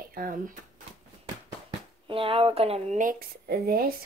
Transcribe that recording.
Now we're gonna mix this.